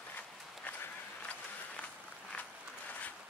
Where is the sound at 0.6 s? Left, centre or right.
Left.